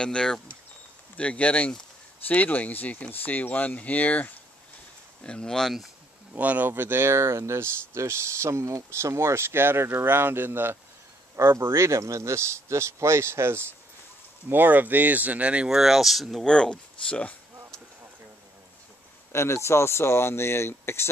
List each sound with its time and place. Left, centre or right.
0.0 s speech: centre; by 4.3 s left
5.2 s speech: centre
6.3 s speech: right
6.7 s speech: right
11.6 s speech: right
14.5 s speech: right
15.7 s speech: centre
16.4 s speech: centre
19.3 s speech: left